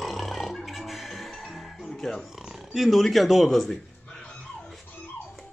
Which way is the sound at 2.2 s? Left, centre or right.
Centre.